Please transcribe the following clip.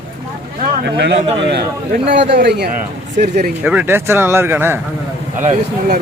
2 நாளாக தான் வரீங்க. சரி சரிங்க. எப்படி டேஸ்டெல்லாம் நல்லா இருக்காண்ணே? டேஸ்ட் நல்லா.